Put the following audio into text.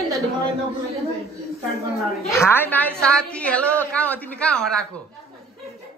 High my साथी, hello, कहाँ हो तिमी, कहाँ हराएको?